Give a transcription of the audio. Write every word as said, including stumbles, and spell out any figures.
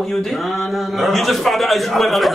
What you were doing? No, no, no. You just found out as you went along.